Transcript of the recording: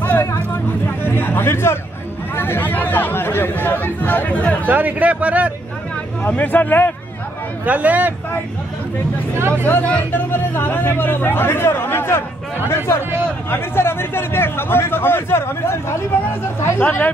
Aamir sir. Sir, इकडे परत. Aamir sir, left. Sir, left. Aamir sir, Aamir sir, Aamir sir, Aamir sir, Aamir sir, इथे समोर. Aamir sir, Aamir sir. Sir, left.